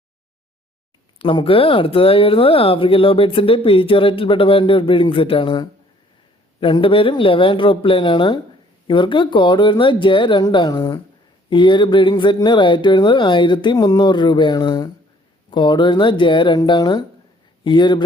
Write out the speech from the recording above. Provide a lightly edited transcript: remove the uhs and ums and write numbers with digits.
നമുക്ക് അടുത്തതായി വരുന്നത് African love ബേഡ്സിന്റെ peach വെറൈറ്റിയിൽപ്പെട്ട band breeding സെറ്റാണ്. രണ്ടുപേരും ലെവാൻഡർ ഒപ്ലൈനാണ്. ഇവർക്ക് കോഡ് വരുന്നത് J2 ആണ്. ഈ ഒരു ബ്രീഡിംഗ് സെറ്റിന് റേറ്റ് വരുന്നത് 1300 രൂപയാണ്. കോഡ് വരുന്നത് J2 ആണ്. ഈ ഒരു